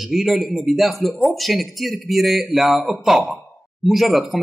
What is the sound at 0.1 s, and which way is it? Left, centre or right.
Speech, centre.